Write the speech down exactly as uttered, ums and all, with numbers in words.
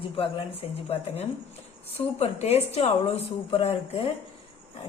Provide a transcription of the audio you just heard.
செஞ்சு பார்க்கலான்னு செஞ்சு பார்த்தேங்க. சூப்பர் டேஸ்ட்டும் அவ்வளோ சூப்பராக இருக்குது.